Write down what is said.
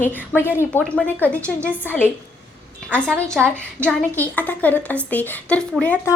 मग या रिपोर्टमध्ये कधी चेंजेस झाले असा विचार जानकी आता करत असते. तर पुढे आता.